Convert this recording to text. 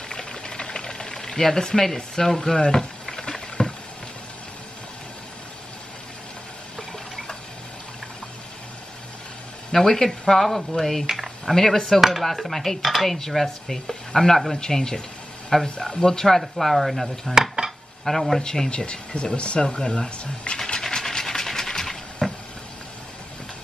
Yeah, this made it so good. Now we could probably, I mean, it was so good last time. I hate to change the recipe. I'm not going to change it. We'll try the flour another time. I don't want to change it because it was so good last time.